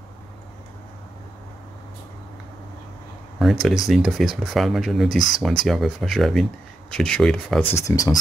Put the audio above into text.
Alright, so this is the interface for the file manager. Notice once you have a flash drive in, it should show you the file systems on.